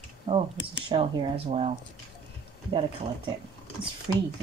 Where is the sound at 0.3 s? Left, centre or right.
Centre.